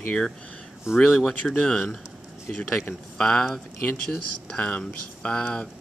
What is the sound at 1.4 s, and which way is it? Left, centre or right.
Speech, centre.